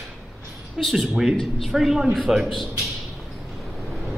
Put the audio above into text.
This is weird. It's very low, folks.